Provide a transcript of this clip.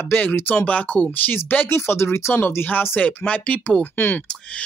Abeg, return back home. She's begging for the return of the house help. My people.